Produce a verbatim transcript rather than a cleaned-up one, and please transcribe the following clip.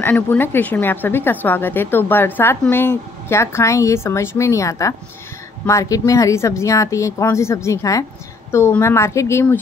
Annapurna creation में आप सभी का स्वागत है। तो बरसात में क्या खाएं ये समझ में नहीं आता। मार्केट में हरी सब्जियां आती हैं, कौन सी सब्जी खाएं। तो मैं मार्केट गई, मुझे।